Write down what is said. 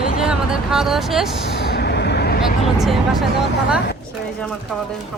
এই যে আমাদের খাওয়া দাওয়া শেষ, এখন হচ্ছে বাসায় যাওয়ার পালা। এই যে আমার খাওয়া দাওয়া।